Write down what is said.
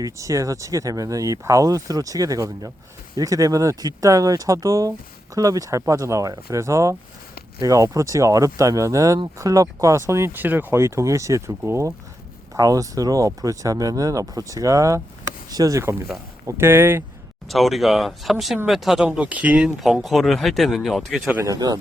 위치에서 치게 되면은 이 바운스로 치게 되거든요. 이렇게 되면은 뒷땅을 쳐도 클럽이 잘 빠져나와요. 그래서 내가 어프로치가 어렵다면은 클럽과 손 위치를 거의 동일시에 두고 바운스로 어프로치 하면은 어프로치가 쉬워질 겁니다. 오케이. 자, 우리가 30m 정도 긴 벙커를 할 때는요, 어떻게 쳐야 되냐면